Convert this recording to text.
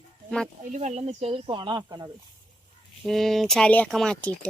അതിൽ വെള്ളം നിൽക്കാതെ ഒരു കോളമാക്കണത്. ചളിയൊക്കെ മാറ്റിയിട്ട്.